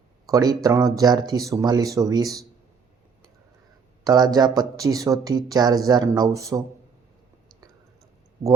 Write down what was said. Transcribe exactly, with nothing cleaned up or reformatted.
કડી ત્રણ હજારથી ચુમ્માલીસો વીસ, તળાજા પચીસોથી ચાર હજાર નવસો.